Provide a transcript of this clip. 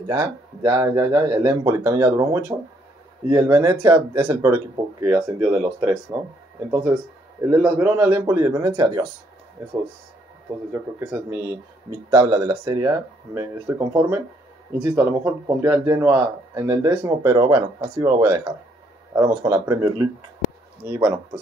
Ya, ya, ya, ya. El Empoli también ya duró mucho. Y el Venezia es el peor equipo que ascendió de los tres, ¿no? Entonces, el Hellas Verona, el Empoli y el Venezia, adiós. Esos. Entonces yo creo que esa es mi tabla de la Serie A. Estoy conforme. Insisto, a lo mejor pondría al Genoa en el décimo, pero bueno, así lo voy a dejar. Ahora vamos con la Premier League. Y bueno, pues.